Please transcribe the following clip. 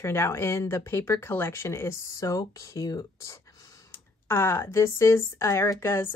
Turned out, and the paper collection is so cute. This is Aarika's